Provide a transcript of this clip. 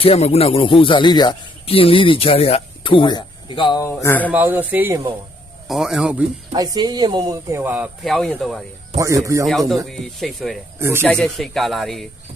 ထဲမှာခုနကဟိုစာလေးတွေကပြင်လေးတွေခြားတွေကထိုးတယ် ဒီကောင်ပထမဆုံးဆေးရင်မုံ အော်အင်းဟုတ်ပြီ။ အဲဆေးရင်မုံမခင်ဟိုဖျောင်းရင်တော့ရတယ်။ အော်အေးဖျောင်းတော့ ပြီးရှိတ်ဆွဲတယ်ကိုကြိုက်တဲ့ရှိတ်ကာလာတွေ။